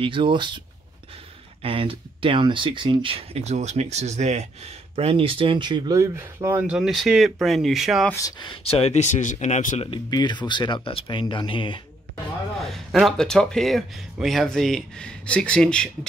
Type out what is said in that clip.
Exhaust and down the 6-inch exhaust mixers there. Brand new stern tube lube lines on this here, brand new shafts. So this is an absolutely beautiful setup that's been done here. And up the top here we have the 6-inch.